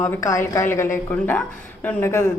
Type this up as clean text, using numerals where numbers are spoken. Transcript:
అవి కాయలు కాయలుగా లేకుండా నున్నగా.